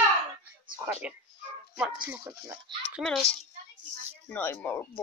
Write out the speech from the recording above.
Jugar bien. Bueno, empecemos con el primero. Primero es Nightmare.